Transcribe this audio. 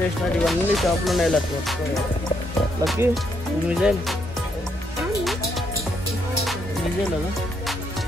చేసినట్టు ఇవన్నీ షాపులు ఉన్నాయి. Lucky lucky missile missile.